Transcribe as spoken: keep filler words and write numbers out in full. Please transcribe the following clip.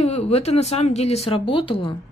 Это на самом деле сработало.